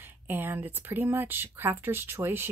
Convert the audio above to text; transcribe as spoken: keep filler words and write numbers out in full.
And it's pretty much crafter's choice.